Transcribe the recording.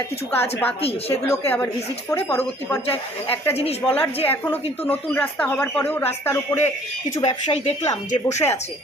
কিছু কাজ বাকি, সেগুলোকে আবার ভিজিট করে পরবর্তী পর্যায়ে একটা জিনিস বলার যে এখনও কিন্তু নতুন রাস্তা হওয়ার পরেও রাস্তার উপরে কিছু ব্যবসায়ী দেখলাম যে বসে আছে।